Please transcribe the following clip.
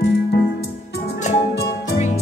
2, 3.